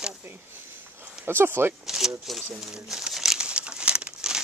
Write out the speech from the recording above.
That thing. That's a flick. 0 27 years.